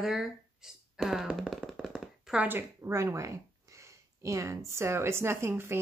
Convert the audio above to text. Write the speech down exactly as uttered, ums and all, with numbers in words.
Um, Project Runway. And so it's nothing fancy.